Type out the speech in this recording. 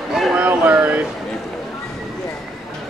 Oh well, Larry. Yeah.